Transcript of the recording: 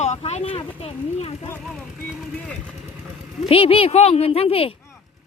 ขายหน้าไปแต่งเมียซะ พี่โค้งขึ้นทั้งพี่